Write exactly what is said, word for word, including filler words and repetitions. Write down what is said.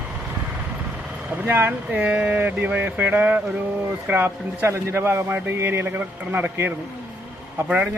അപ്പോൾ ഞാൻ ഡിവൈഎഫ്ഐയുടെ ഒരു സ്ക്രാപ്പിന്റെ ചലഞ്ചിന്റെ ഭാഗമായിട്ട് ഈ ഏരിയയിലൊക്കെ നടക്കുകയായിരുന്നു. അപ്പോഴാണ്.